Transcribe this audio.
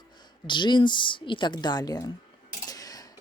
джинс и так далее.